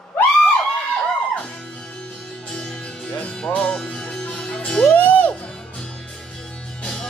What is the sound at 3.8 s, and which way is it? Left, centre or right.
Music, centre.